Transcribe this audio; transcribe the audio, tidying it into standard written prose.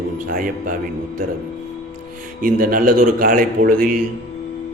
உன் சாய்பாபாவின் உத்தரவு. இந்த நல்லதொரு காலை பொழுதில்.